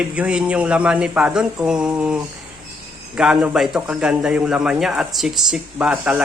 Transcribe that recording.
Reviewin yung laman ni Padon kung gaano ba ito kaganda yung laman niya at siksik ba talaga.